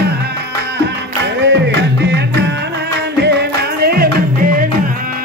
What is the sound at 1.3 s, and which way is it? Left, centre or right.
Music, right.